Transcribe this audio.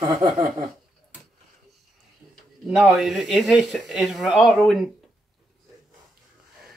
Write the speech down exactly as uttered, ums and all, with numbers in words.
No, it, is it is article in.